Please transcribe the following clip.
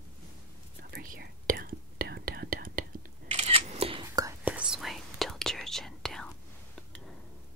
Over here, down, down, down, down, down. Good, this way, tilt your chin down.